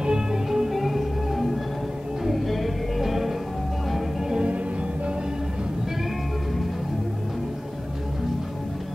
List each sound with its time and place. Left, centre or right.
0.0 s music: centre
0.5 s music: centre